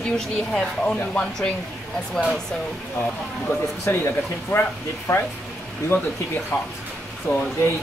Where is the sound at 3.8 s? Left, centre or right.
Left.